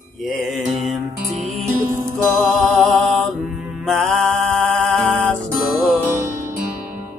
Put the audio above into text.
Yeah, empty the fall of my eyes, Lord.